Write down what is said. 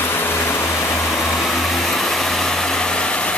(no speech)